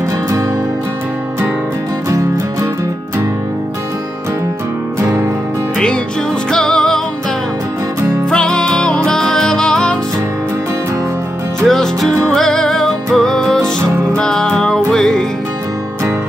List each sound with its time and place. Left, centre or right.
5.0 s music: right
6.5 s music: centre
8.3 s music: centre
11.6 s music: centre